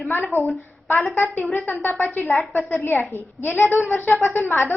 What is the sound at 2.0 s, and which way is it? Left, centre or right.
Speech, left.